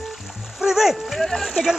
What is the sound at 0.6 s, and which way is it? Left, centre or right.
Speech, centre.